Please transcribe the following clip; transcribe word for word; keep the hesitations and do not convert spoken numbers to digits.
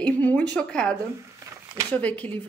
E muito chocada. Deixa eu ver que livro.